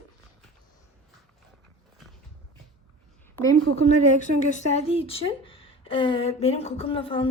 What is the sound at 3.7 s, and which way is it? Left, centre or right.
Speech, left.